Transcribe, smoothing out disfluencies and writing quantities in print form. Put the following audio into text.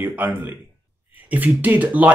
Only. If you did like